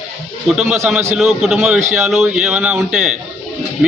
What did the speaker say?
కుటుంబ సమస్యలు, కుటుంబ విషయాలు ఏమైనా ఉంటే.